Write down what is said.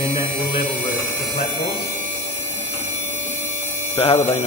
And that will level the platforms. But how do they know?